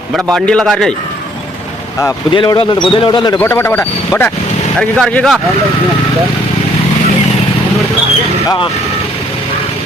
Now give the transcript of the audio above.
ഇവിടെ വണ്ടിയുള്ള കാരണേ. ആ, പുതിയ ലോഡ് വന്നിട്ടുണ്ട്, പുതിയ ലോഡ് വന്നിട്ടുണ്ട്. പോട്ടെ പോട്ടെ പോട്ടെ പോട്ടെ, ഇറങ്ങിക്കോ ഇറങ്ങിക്കോ. ആ ആ.